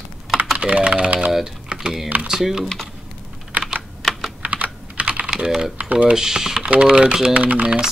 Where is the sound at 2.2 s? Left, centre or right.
Centre.